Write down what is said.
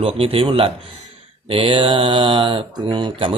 Luộc như thế một lần. Thế cảm ơn.